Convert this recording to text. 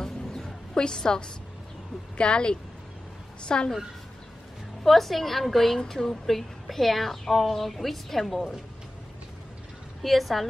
Fish sauce, garlic, shallot. First thing, I'm going to prepare all vegetables. Here shallot.